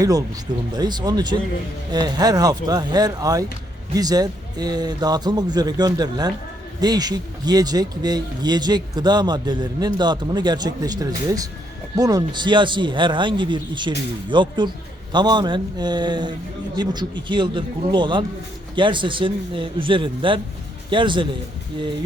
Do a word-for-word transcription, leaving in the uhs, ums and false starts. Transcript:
Olmuş durumdayız. Onun için e, her hafta, her ay bize e, dağıtılmak üzere gönderilen değişik yiyecek ve yiyecek gıda maddelerinin dağıtımını gerçekleştireceğiz. Bunun siyasi herhangi bir içeriği yoktur. Tamamen e, bir buçuk iki yıldır kurulu olan Gerses'in e, üzerinden Gerzeli e,